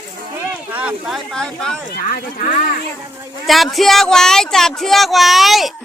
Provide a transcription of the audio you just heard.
ไปไปไป จับเชือกไว้ จับเชือกไว้